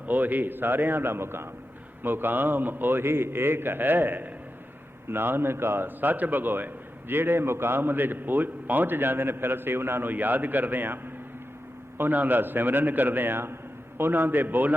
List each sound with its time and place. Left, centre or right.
0.0 s a man's voice: right